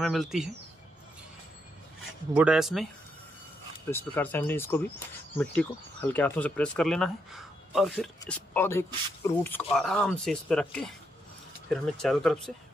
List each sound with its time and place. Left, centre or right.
0.0 s speech: centre
2.3 s speech: centre
3.9 s speech: centre